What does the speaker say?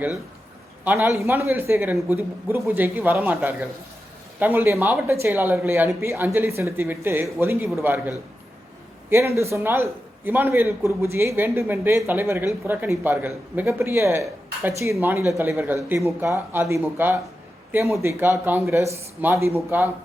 ஆனால் இமானுவேல் சேகரன் குரு பூஜைக்கு வரமாட்டார்கள். தங்களுடைய மாவட்ட செயலாளர்களை அனுப்பி அஞ்சலி செலுத்திவிட்டு ஒதுங்கி விடுவார்கள். ஏனென்று சொன்னால் இமானுவேல் குரு பூஜையை வேண்டுமென்றே தலைவர்கள் புறக்கணிப்பார்கள். மிகப்பெரிய கட்சியின் மாநில தலைவர்கள் திமுக, அதிமுக, தேமுதிக, காங்கிரஸ், மதிமுக,